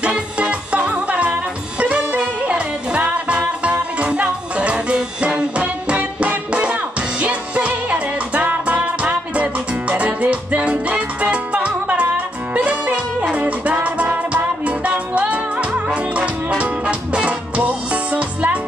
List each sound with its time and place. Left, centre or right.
0.1 s music: right